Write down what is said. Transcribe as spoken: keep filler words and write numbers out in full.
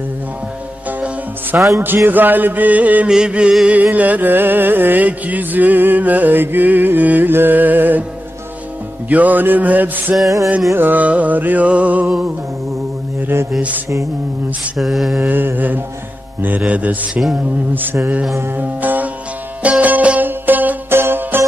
Sanki kalbimi bilerek yüzüme gülen, gönlüm hep seni arıyor. Neredesin sen? Neredesin sen?